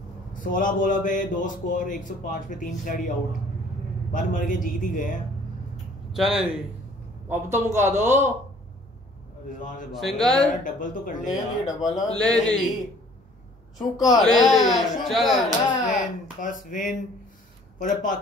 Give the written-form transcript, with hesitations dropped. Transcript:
16 बॉलों पे 2 स्कोर, 105 पे 3 खिलाड़ी आउट, मर मर के जीत ही गए हैं। चले जी, अब तो मुका दो। रिजवान से सिंगल। डबल तो कर ले, डबल ले जी, शुक्र ले जी, चले। First win for the.